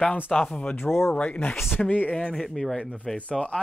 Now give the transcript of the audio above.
Bounced off of a drawer right next to me and hit me right in the face. So